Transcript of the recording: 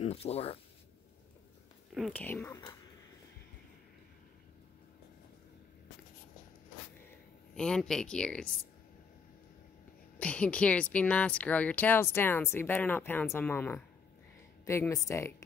On the floor. Okay, Mama. And Big Ears. Big Ears, be nice, girl. Your tail's down, so you better not pounce on Mama. Big mistake.